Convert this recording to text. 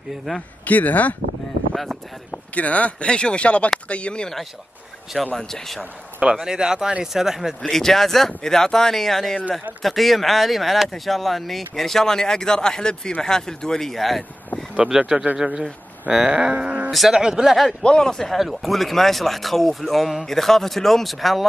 كذا كذا ها؟ إيه، لازم تحلب كذا ها؟ الحين شوف ان شاء الله باك تقيمني من 10. ان شاء الله انجح ان شاء الله. خلاص. طبعا إذا أعطاني أستاذ أحمد الاجازة، إذا أعطاني يعني التقييم عالي معناته ان شاء الله اني أقدر احلب في محافل دولية عادي. طيب جاك جاك جاك جاك جاك. أستاذ أحمد بالله هذه والله نصيحة حلوة، يقول لك ما يصلح تخوف الام، إذا خافت الام سبحان الله.